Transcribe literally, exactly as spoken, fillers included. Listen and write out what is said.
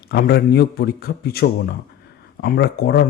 আমরা নিয়োগ পরীক্ষা পিছোবো না, আমরা কড়া।